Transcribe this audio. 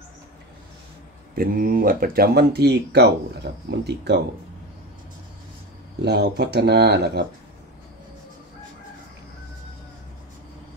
เป็นงวดประจำวันที่ 9 นะครับ วันที่ 9 ลาวพัฒนานะครับ